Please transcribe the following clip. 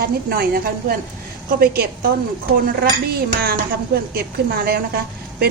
นิดหน่อยนะคะเพื่อนๆก็ไปเก็บต้นโคนรับบี้มานะคะเพื่อนๆเก็บขึ้นมาแล้วนะคะเป็น